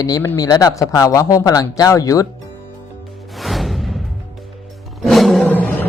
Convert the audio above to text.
นี้มันมีระดับสภาวะห้วงพลังเจ้ายุทธ